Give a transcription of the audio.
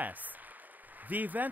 The event